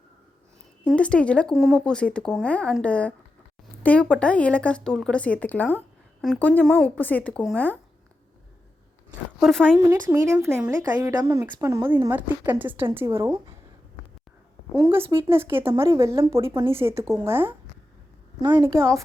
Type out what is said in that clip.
இந்த ஸ்டேஜில் குங்குமப்பூ சேர்த்துக்கோங்க. அண்டு தேவைப்பட்டால் ஏலக்காய் தூள் கூட சேர்த்துக்கலாம். அண்ட் கொஞ்சமாக உப்பு சேர்த்துக்கோங்க. ஒரு 5 மினிட்ஸ் மீடியம் ஃப்ளேம்லேயே கைவிடாமல் மிக்ஸ் பண்ணும்போது இந்த மாதிரி திக் கன்சிஸ்டன்சி வரும். உங்கள் ஸ்வீட்னஸ்க்கு ஏற்ற மாதிரி வெல்லம் பொடி பண்ணி சேர்த்துக்கோங்க. நான் இன்றைக்கி ஆஃப்